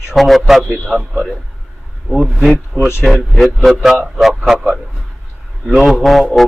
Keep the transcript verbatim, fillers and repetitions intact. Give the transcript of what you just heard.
সমতা বিধান করে, উদ্ভিদ কোষের ভেদ্যতা রক্ষা করে, লৌহ ও।